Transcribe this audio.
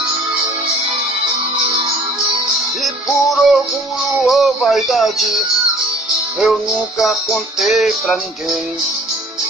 E por orgulho ou vaidade, eu nunca contei pra ninguém.